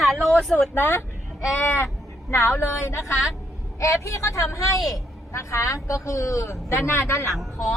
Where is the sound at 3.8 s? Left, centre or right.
Left.